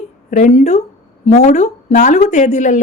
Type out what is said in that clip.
2, 3, 4 తేదీలలో.